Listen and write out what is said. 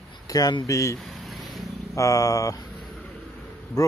Can be broken.